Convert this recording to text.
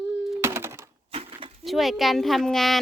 ช่วยกันทำงาน